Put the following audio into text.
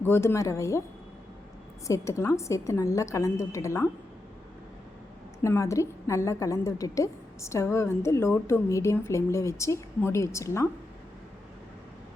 கோதுமை ரவையை சேர்த்துக்கலாம். சேர்த்து நல்லா கலந்து விட்டுடலாம். இந்த மாதிரி நல்லா கலந்து விட்டுட்டு ஸ்டவ்வை வந்து low to medium ஃப்ளேமில் வச்சு மூடி வச்சிடலாம்.